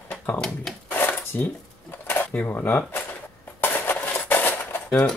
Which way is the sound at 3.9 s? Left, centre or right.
Left.